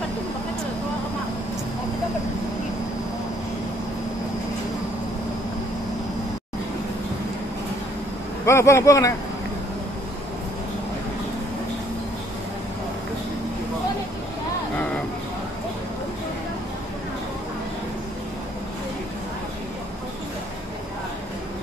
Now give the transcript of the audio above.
போங்க போங்க போங்கண்ணே.